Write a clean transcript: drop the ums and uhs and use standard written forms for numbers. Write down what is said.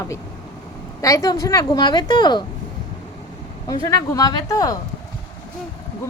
তাই তো ওমসোনা ঘুমাবে তো? ওমসোনা ঘুমাবে তো?